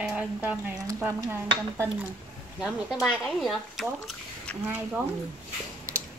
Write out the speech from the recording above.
Trời ơi, con tôm này là con tôm hai, con tôm tinh nè. Dạ, mình tới 3 cái gì vậy? 4. 2, 4. Ừ.